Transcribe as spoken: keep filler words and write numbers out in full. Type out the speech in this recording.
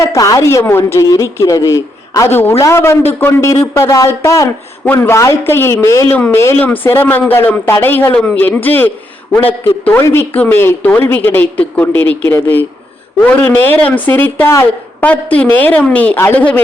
காரியம் ஒன்று இருக்கிறது. அது உலா வந்து கொண்டிருப்பதால் தான் உன் வாழ்க்கையில் மேலும் மேலும் சிரமங்களும் தடைகளும் என்று உனக்கு தோல்விக்கு மேல் தோல்வி கிடைத்துக் கொண்டிருக்கிறது. ஒரு நேரம் சிரித்தால் பத்து நேரம் நீ அழுக.